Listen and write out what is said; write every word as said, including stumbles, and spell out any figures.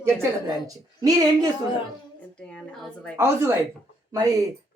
Jadcherla branch. మీరు ఏం చేస్తున్నారు? House wife. House wife. మరి.